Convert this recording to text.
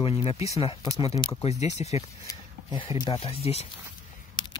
Не написано. Посмотрим, какой здесь эффект. Эх, ребята, здесь.